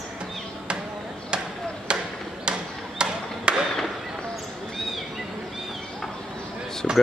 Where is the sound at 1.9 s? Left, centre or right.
Right.